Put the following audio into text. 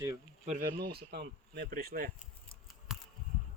Перевернувся там, ми прийшли.